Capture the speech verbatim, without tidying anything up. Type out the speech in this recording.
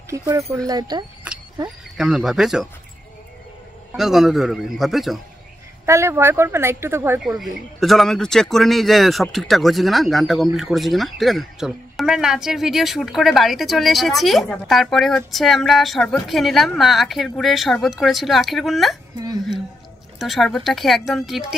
কি করে করলা এটা? হ্যাঁ, কেমন ভয় পেয়েছো? কেন গন্ধ বেরোবে, ভয় পেয়েছো? তাহলে ভয় করবে না, একটু তো ভয় করবে। তো চলো আমি একটু চেক করে নিই যে সব ঠিকঠাক হয়েছে কিনা, গানটা কমপ্লিট করেছি কিনা, ঠিক আছে? চলো। আমরা নাচের ভিডিও শুট করে বাড়িতে চলে এসেছি। তারপরে হচ্ছে আমরা শরবত খেয়ে নিলাম। মা আখের গুড়ের শরবত করেছিল, আখের গুড় না? তো শরবতটা খেয়ে একদম তৃপ্তি।